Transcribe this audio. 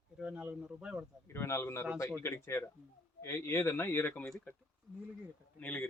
24.5 రూపాయలు పడుతుంది. 24.5 రూపాయలు ఇక్కడికి చేరా. ఏదన్నా ఏ రకం ఇది కట్టి? నీలగిరి కట్టి. నీలగిరి.